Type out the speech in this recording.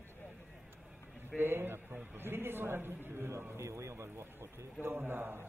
Du père, il était un tout petit peu A priori, on va le voir trotter. Dans la